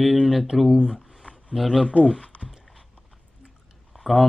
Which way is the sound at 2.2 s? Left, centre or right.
Left.